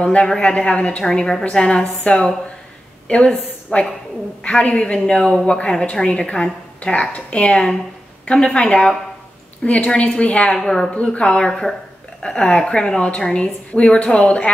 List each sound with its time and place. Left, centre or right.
0.0 s a woman's voice: left
1.0 s a woman's voice: centre